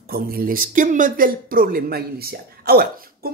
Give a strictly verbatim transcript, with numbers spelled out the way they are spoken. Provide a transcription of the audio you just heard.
Con el esquema del problema inicial. Ahora,